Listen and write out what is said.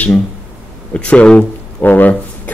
A trill, or a